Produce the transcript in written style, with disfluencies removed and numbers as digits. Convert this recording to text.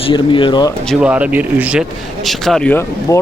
120 euro civarı bir ücret çıkarıyor.